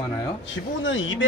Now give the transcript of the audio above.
하나요? 기본은 200.